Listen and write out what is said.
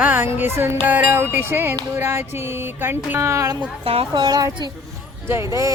अंगी सुंदर अवटी शेंदुराची, कंठी माळ मुक्ता फळाची. जय देव.